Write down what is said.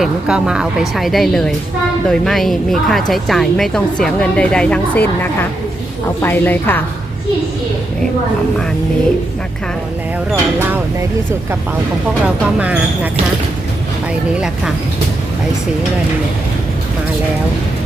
ก็มาเอาไปใช้ได้เลย โดยไม่มีค่าใช้จ่ายไม่ต้องเสียเงินใด ๆ ทั้งสิ้นนะคะ เอาไปเลยค่ะ นี่ประมาณนี้นะคะรอแล้วรอเล่าในที่สุดกระเป๋าของพวกเราก็มานะคะ ใบนี้แหละค่ะ ใบสีเงินเนี่ย มาแล้ว